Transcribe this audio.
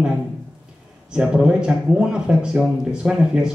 Año. Se aprovechan una fracción de su energía.